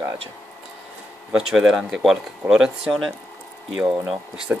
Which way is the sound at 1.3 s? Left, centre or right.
Centre.